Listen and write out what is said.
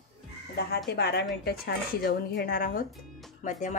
10 ते 12 मिनटं छान शिजवून घेणार आहोत मध्यम.